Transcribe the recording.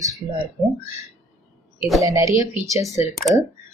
யூஸ்ஃபுல்லாக இருக்கும். இதில் நிறைய ஃபீச்சர்ஸ் இருக்குது.